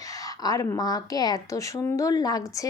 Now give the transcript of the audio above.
আর মাকে এত সুন্দর লাগছে।